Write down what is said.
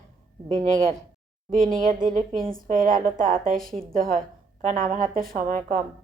Vinegar. Vinegar দিলে French ফ্রাইয়ের আলু তাড়াতাড়ি সিদ্ধ হয়, কারণ আমার হাতে সময় কম।